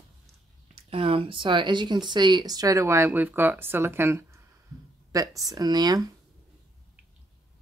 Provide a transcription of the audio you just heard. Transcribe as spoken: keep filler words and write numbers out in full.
Um, so as you can see straight away, we've got silicone bits in there.